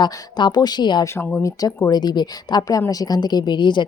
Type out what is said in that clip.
তাপসী আর সঙ্ঘমিত্রা করে দিবে। তারপরে আমরা সেখান থেকে বেরিয়ে যাচ্ছি।